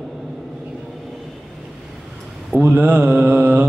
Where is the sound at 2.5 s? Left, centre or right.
Right.